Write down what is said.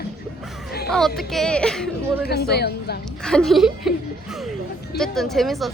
아, 어떡해. 모르겠어. 강제 연장. 아니. 어쨌든 재밌었.